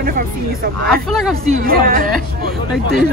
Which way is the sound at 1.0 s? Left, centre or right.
Centre.